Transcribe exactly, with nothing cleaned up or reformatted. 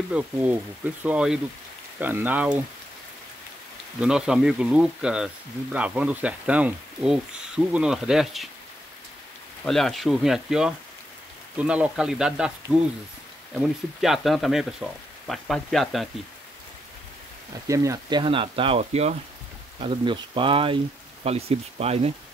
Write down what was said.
Meu povo, pessoal aí do canal do nosso amigo Lucas, Desbravando o Sertão, ou Chuva no Nordeste. Olha a chuvinha aqui, ó. Tô na localidade das Cruzes. É município de Piatã também, pessoal. Faz parte de Piatã aqui. Aqui é minha terra natal, aqui, ó. Casa dos meus pais, falecidos pais, né?